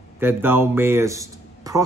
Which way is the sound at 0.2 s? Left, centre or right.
Centre.